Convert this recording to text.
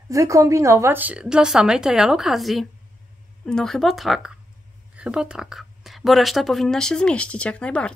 Wykombinować dla samej tej alokazji. No chyba tak. Chyba tak. Bo reszta powinna się zmieścić jak najbardziej.